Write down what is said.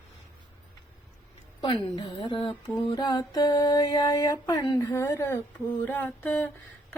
पंढरपुरात या या पंढरपुरात.